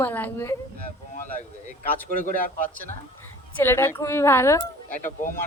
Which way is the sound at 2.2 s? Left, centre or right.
Left.